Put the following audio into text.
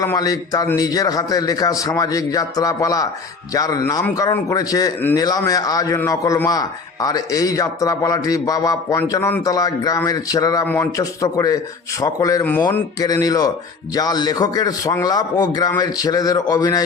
মালিক তার নিজের হাতে লেখা সামাজিক যাত্রাপালা, যার নামকরণ করেছে নিলামে আজ নকল মা। আর এই যাত্রাপালাটি বাবা পঞ্চাননতলা গ্রামের ছেলেরা মঞ্চস্থ করে সকলের মন কেড়ে নিল, যা লেখকের সংলাপ ও গ্রামের ছেলেদের অভিনয়।